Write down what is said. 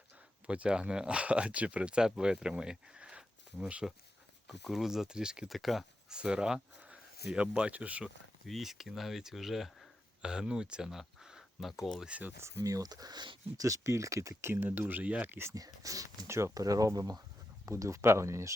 потягне, а чи прицеп витримає. Тому що кукурудза трішки така сира. Я бачу, що віськи навіть вже гнуться на колесі. От самі от. Ну, це шпільки такі не дуже якісні. Нічого, переробимо, буде впевненіше.